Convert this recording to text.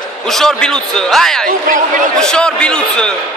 Ușor, Biluță, hai, hai! Ușor, Biluță!